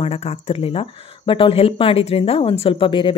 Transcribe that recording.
ಮಾಡೋಕ್ಕಾಗ್ತಿರ್ಲಿಲ್ಲ. But ಅವಳು help ಮಾಡಿದ್ರಿಂದ ಒಂದು ಸ್ವಲ್ಪ ಬೇರೆ.